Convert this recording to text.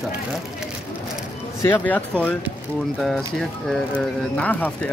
Ja? Sehr wertvoll und sehr nahrhafte.